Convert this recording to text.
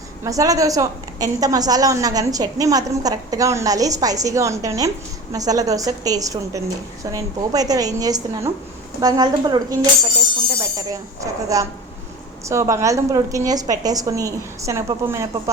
మసాలా దోశ ఎంత మసాలా ఉన్నా కానీ చట్నీ మాత్రం కరెక్ట్గా ఉండాలి. స్పైసీగా ఉంటేనే మసాలా దోశకు టేస్ట్ ఉంటుంది. సో నేను పోపు అయితే ఏం చేస్తున్నాను, బంగాళదుంపలు ఉడికించేసి పెట్టేసుకుంటే బెటర్ చక్కగా. సో బంగాళదుంపలు ఉడికించేసి పెట్టేసుకుని శనగపప్పు మినపప్పు.